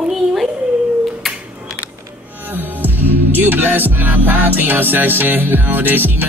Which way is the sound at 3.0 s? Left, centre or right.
Right.